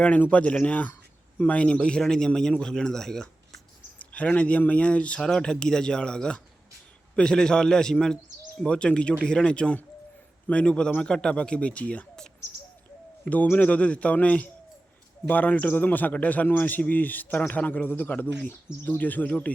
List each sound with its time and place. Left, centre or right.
0.0 s a man's voice: centre
4.1 s a man's voice: centre